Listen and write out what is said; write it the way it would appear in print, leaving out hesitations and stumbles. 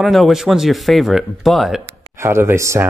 To know which one's your favorite, but how do they sound?